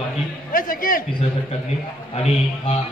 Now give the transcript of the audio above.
बाकी तिसऱ्या षटकातली आणि हा.